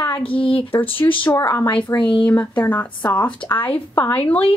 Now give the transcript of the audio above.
Baggy. They're too short on my frame. They're not soft. I finally